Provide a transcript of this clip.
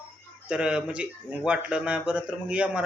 तर म्हणजे वाटलं नाही बरं तर मग MRI.